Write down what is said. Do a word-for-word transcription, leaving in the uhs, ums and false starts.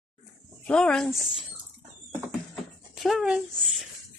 Florence. Florence.